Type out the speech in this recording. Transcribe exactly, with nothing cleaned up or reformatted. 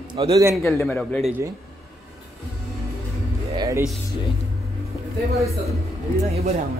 अदूच N केले ते मरे ब्लेडीची. ते बरें दिसता. हे बरें.